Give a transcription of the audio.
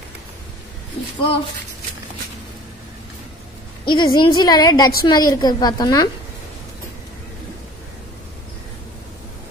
இப்போ இது ஜிஞ்சிலாலே டச் மாதிரி இருக்குது பார்த்தோம்னா.